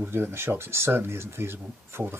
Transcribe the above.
To do it in the shops. It certainly isn't feasible for the